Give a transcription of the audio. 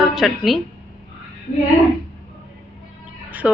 Chutney. So.